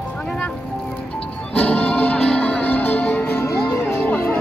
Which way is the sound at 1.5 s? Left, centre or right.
Left.